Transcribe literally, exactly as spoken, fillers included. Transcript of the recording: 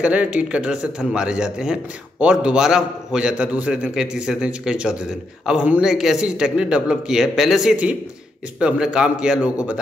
करें, tit cutter से थन मारे जाते हैं और दोबारा हो जाता है दूसरे दिन, कहीं तीसरे दिन, कहीं चौथे दिन। अब हमने एक ऐसी टेक्निक डेवलप की है, पहले से ही थी, इस पर हमने काम किया, लोगों को बताया।